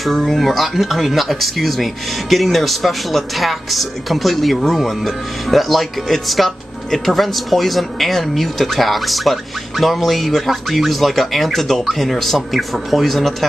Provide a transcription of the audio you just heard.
Mushroom, or I mean, not, excuse me, getting their special attacks completely ruined. Like, it prevents poison and mute attacks, but normally you would have to use like an antidote pin or something for poison attacks.